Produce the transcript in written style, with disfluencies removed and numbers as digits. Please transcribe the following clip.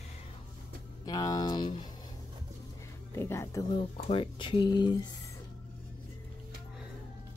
They got the little cork trees.